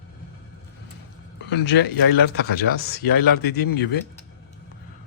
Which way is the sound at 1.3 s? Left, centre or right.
Left.